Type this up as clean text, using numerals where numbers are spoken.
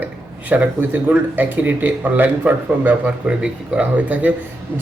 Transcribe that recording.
সারা কুয়েতে গোল্ড একই রেটে অনলাইন প্ল্যাটফর্ম ব্যবহার করে বিক্রি করা হয়ে থাকে।